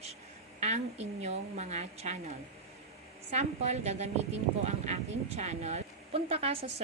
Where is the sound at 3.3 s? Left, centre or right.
Right.